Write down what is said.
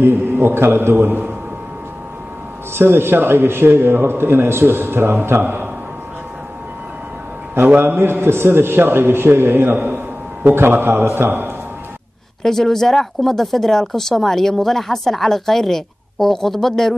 Oo kala duwan sida sharciga sheegaya horta inay isu ixtiraamtaan, awaamirta sida sharciga sheegaya inaad u kala qaadataan. Ra-iisul wasaaraha xukuumadda federaalka Soomaaliya, Mudane Xasan Cali Khayre, oo khudbad dheer.